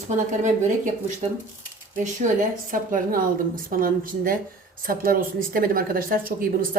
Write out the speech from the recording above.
Ispanakları ben börek yapmıştım. Ve şöyle saplarını aldım. Ispanağın içinde saplar olsun istemedim arkadaşlar. Çok iyi bunu.